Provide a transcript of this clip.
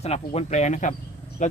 สำหรับปลูกบนแปลงนะครับ เรา